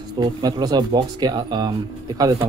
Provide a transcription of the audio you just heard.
तो मैं थोड़ा सा बॉक्स के दिखा देता हूँ।